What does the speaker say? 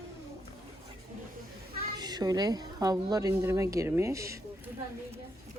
Şöyle havlular indirime girmiş.